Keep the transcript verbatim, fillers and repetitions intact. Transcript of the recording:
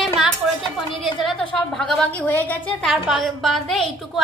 মা করেছে পনির রেজালা, তো সব ভাগাভাগি হয়ে গেছে। তার বাদে এইটুকু।